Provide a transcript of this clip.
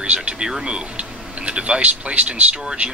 Are to be removed and the device placed in storage.